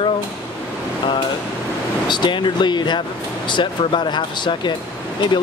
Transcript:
Standardly, you'd have it set for about a half a second, maybe a